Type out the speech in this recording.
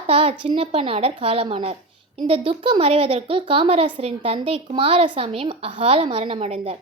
தாத்தா சின்னப்ப நாடார் காலமானார். இந்த துக்கம் மறைவதற்குள் காமராசரின் தந்தை குமாரசாமியும் அகால மரணமடைந்தார்.